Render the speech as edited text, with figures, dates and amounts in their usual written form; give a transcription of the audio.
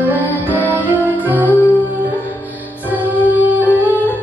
えてゆく。